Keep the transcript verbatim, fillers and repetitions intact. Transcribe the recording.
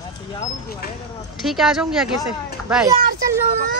ठीक है, आ जाऊंगी आगे से, बाय। यार चलो ना।